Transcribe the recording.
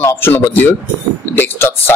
Option over there, desktop site.